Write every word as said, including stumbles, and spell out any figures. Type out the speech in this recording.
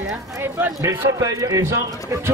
Mais ça paye. Les gens.